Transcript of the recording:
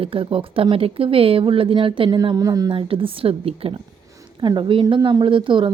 കൊത്തമരക്ക് വേവുള്ളതിനാൽ തന്നെ നമ്മൾ നന്നായിട്ടിത് ശ്രദ്ധിക്കണം. കണ്ടോ, വീണ്ടും നമ്മളിത് തുറന്ന്.